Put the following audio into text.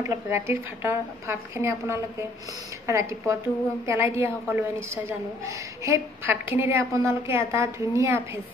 মতলব ৰাতিৰ ভাতখিনি আপোনালোকে ৰাতিপুৱাটো পেলাই দিয়ে, সকলোৱে নিশ্চয় জানো। সেই ভাতখিনিৰে আপোনালোকে এটা ধুনীয়া ভেজ।